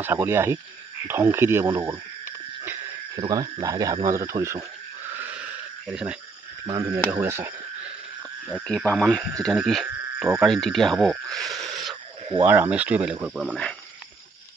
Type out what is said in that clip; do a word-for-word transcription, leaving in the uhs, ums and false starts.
ছাগলীয়ে আহি ধ্বংসি দিয়ে বন্ধুসকল। সেইটো কাৰণে লাহেকৈ হাবিৰ মাজতে থৈ দিছোঁ। দেখিছে নাই, ইমান ধুনীয়াকৈ হৈ আছে। ইয়াৰ কেইপাহমান যেতিয়া নেকি তৰকাৰীত দি দিয়া হ'ব, খোৱাৰ আমেজটোৱে বেলেগ হৈ পৰে মানে।